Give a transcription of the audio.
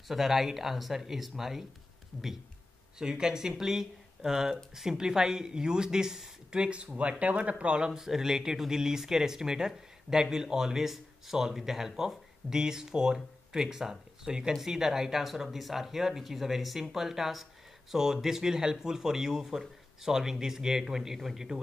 So the right answer is my B. So you can simply simplify, use these tricks, whatever the problems related to the least square estimator, that will always solve with the help of these four tricks are there. So you can see the right answer of this are here, which is a very simple task. So this will helpful for you for solving this GATE 2022.